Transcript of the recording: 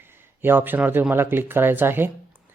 या ऑप्शनवरती तुम्हाला क्लिक करायचं आहे.